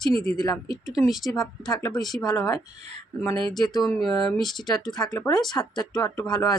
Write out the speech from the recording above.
চিনি দিয়ে দিলাম। একটু তো মিষ্টি ভাব থাকলে বেশি ভালো হয়, মানে যেহেতু মিষ্টিটা একটু থাকলে পরে স্বাদটা একটু একটু ভালো।